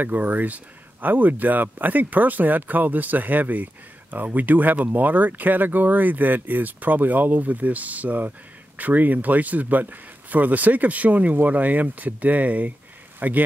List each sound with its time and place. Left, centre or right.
0.0 s speech: right